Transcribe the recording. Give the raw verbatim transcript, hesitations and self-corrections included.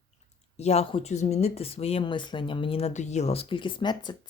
Я хочу змінити своє мислення, мені надоїло, оскільки смерть — це.